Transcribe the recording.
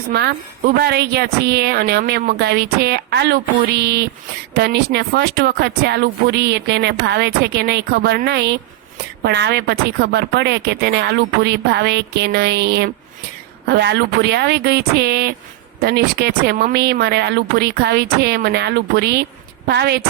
માં ઊભા રહી ગયા છીએ અને અમે મગાવી છે આલુપુરી. તનિષને ફર્સ્ટ વખત છે આલુપુરી, એટલે એને ભાવે છે કે નહીં ખબર નહીં, પણ આવે પછી ખબર પડે કે તેને આલુપુરી ભાવે કે નહીં એમ. હવે આલુપુરી આવી ગઈ છે. તનિષ કે છે, મમ્મી, મારે આલુપુરી ખાવી છે, મને આલુપુરી ભાવે છે.